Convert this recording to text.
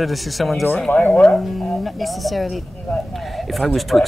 To see someone's aura? Not necessarily. If I was to